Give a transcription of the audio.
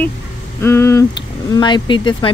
Might be this my